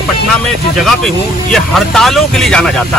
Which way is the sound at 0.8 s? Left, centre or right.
Centre.